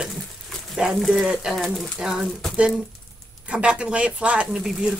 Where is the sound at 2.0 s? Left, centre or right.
Centre.